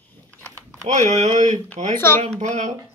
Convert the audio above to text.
Oj, oj, oj, aj Co? Karamba.